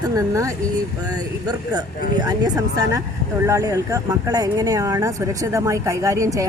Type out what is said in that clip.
നിന്ന് ഇവർക്ക്, ഈ അന്യസംസ്ഥാന തൊഴിലാളികൾക്ക് മക്കളെ എങ്ങനെയാണ് സുരക്ഷിതമായി കൈകാര്യം ചെയ്യേണ്ടത്?